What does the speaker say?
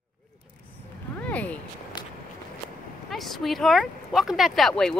Hi. Hi, sweetheart. Welcome back that way,